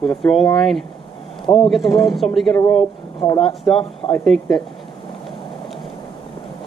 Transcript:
With a throw line. Oh, get the rope, somebody get a rope, all that stuff. I think that